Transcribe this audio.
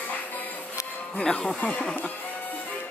No.